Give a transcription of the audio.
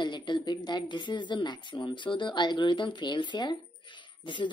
A little bit that this is the maximum. So the algorithm fails here. This is